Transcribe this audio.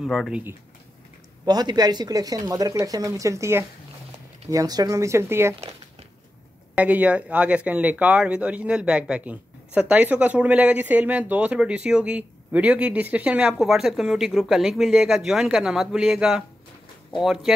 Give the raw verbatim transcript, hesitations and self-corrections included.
Embroidery की। बहुत ही प्यारी सी collection, mother collection में भी चलती है, यंगस्टर में भी चलती है। आगे इसका inlay card with original bag packing। सत्ताईस सौ का सूट मिलेगा जी सेल में, दो सौ रुपये डी सी होगी। वीडियो की डिस्क्रिप्शन में आपको WhatsApp community group का लिंक मिल जाएगा, ज्वाइन करना मत भूलिएगा। और।